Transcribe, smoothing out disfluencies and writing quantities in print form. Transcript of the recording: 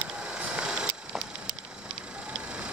(no speech)